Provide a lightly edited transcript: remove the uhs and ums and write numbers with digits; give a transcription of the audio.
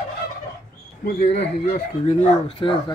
Muchas gracias a Dios que vinieron ustedes.